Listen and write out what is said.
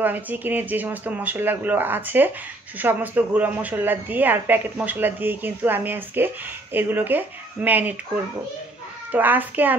আমি চিকেনের যে সমস্ত মশলাগুলো আছে সমস্ত গুঁড়ো মশলা দিয়ে আর প্যাকেট মশলা দিয়ে কিন্তু আমি আজকে এগুলোকে ম্যারিনেট করব। তো আজকে।